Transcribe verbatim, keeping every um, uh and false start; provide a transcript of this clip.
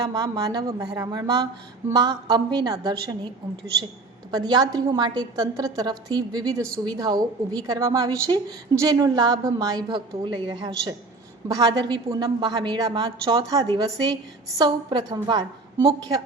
માનવ મહેરામણમાં મા અંબેના દર્શને ઉમટ્યું છે. તો પદયાત્રીઓ માટે તંત્ર તરફથી વિવિધ સુવિધાઓ ઊભી કરવામાં આવી છે, જેનો લાભ માઈ ભક્તો લઈ રહ્યા છે. ભાદરવી પૂનમ મહામેળામાં ચોથા દિવસે સૌ પ્રથમવાર મુખ્ય